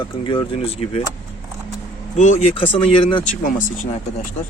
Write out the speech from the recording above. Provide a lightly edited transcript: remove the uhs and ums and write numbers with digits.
Bakın gördüğünüz gibi. Bu kasanın yerinden çıkmaması için arkadaşlar.